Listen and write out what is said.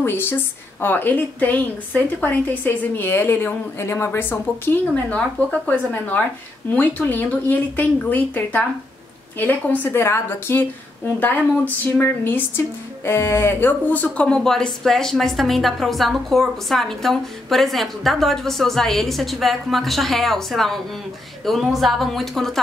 Wishes. Ó, ele tem 146 ml, ele é uma versão um pouquinho menor, pouca coisa menor, muito lindo, e ele tem glitter, tá? Ele é considerado aqui um Diamond Shimmer Mist. Eu uso como body splash, mas também dá pra usar no corpo, sabe? Então, por exemplo, dá dó de você usar ele se eu tiver com uma cacharel, sei lá, eu não usava muito quando